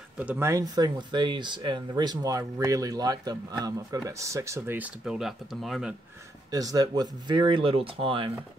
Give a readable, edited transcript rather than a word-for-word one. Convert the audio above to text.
But the main thing with these, and the reason why I really like them, I've got about 6 of these to build up at the moment, is that with very little time,